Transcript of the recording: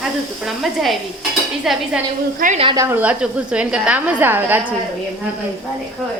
ખાધું હતું પણ આમ મજા આવી. પીઝા બીઝા ને એવું બધું ખાવી ને આડા હળું આચો ગુસ્સો, એના કરતા આ મજા આવે કાચું. એમ હા ભાઈ, બારે ખવાય.